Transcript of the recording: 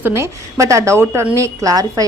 But ఆ doubt అన్ని clarify.